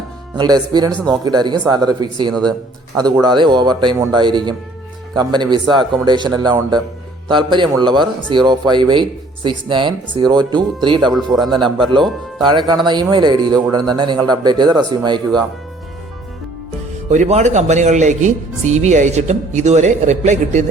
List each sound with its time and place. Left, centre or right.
0.3 s speech: centre
2.3 s speech: centre
3.0 s speech: centre
11.1 s speech: centre
11.5 s speech: centre
17.1 s speech: right